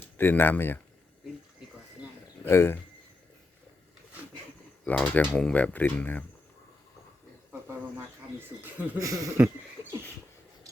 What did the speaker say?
รินน้ำไหมยัง รินดีกว่าง่าย เออ เราจะหุงแบบรินนะครับ ไปมาข้าวไม่สุก